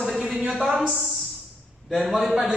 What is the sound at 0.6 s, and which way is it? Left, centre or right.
Speech, centre.